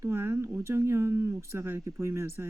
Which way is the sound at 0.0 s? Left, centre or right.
Right.